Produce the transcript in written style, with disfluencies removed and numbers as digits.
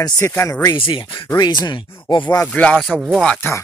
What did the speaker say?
And sit and reason over a glass of water.